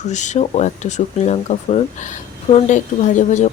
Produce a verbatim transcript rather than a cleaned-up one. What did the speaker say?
সর্ষে ও একটা শুকনো লঙ্কা ফোড়ন। ফোড়নটা একটু ভাজা ভাজা।